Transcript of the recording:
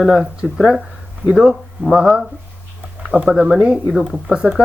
ಚಿತ್ರ. ಇದು ಮಹಾ ಅಪಧಮನಿ, ಇದು ಪುಪ್ಪಸಕ.